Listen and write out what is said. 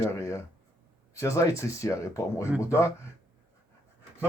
Все зайцы серые, по-моему, да?